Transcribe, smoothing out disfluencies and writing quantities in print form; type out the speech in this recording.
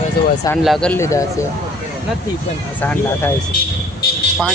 જો સાંડલા કરી લીધા છે. નથી પણ સાંડલા થાય છે.